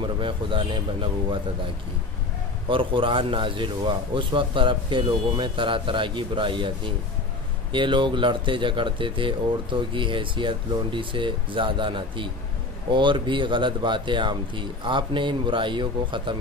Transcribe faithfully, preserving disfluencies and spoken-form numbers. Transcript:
उम्र में खुदा ने नबूवत अता की और कुरान नाजिल हुआ। उस वक्त अरब के लोगों में तरह तरह की बुराइयाँ थीं। ये लोग लड़ते झगड़ते थे, औरतों की हैसियत लौंडी से ज़्यादा न थी और भी गलत बातें आम थी। आपने इन बुराइयों को ख़त्म।